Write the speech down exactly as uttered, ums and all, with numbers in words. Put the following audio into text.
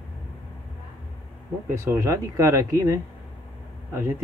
Bom, pessoal, já de cara aqui, né? A gente